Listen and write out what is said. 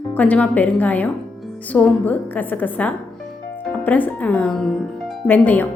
கொஞ்சமாக பெருங்காயம், சோம்பு, கசகசா, அப்புறம் வெந்தயம்.